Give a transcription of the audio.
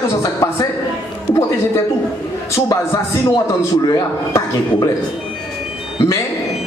Kèlkeswa sa k pase, ou pwoteje tèt ou. Sou baz sa, si nou antann sou lè a, pa gen pwoblèm. Men.